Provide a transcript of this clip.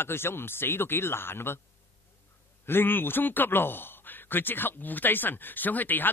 佢想唔死都幾難噃。令狐沖急咯，佢即刻護低身，想喺地下。